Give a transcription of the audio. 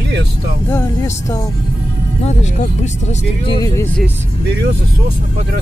Лес стал. Да, лес стал. Надо же, как быстро растут деревья здесь. Березы, сосны подросли.